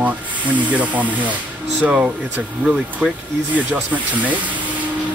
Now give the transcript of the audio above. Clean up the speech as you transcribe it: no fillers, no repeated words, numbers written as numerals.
Want when you get up on the hill. So it's a really quick, easy adjustment to make.